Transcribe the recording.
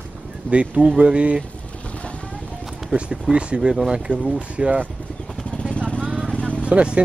Dei tuberi, questi qui si vedono anche in Russia. Sono